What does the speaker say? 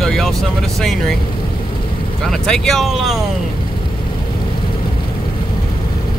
Show y'all some of the scenery. Trying to take y'all along.